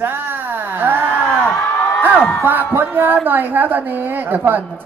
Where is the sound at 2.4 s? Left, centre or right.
Right.